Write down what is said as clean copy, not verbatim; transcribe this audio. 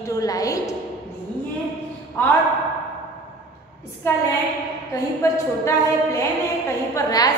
तो लाइट नहीं है। और इसका लैंड कहीं पर छोटा है, प्लेन है, कहीं पर राइस।